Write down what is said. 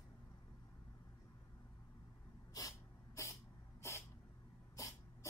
(no speech)